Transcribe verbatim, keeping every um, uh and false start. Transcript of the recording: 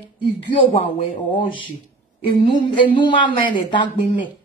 igi owa we oje. Enu enu mama le dagbe me.